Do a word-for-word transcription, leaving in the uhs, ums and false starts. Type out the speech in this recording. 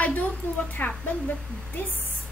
I don't know what happened, but this.